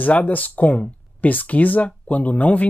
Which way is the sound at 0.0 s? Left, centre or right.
Left.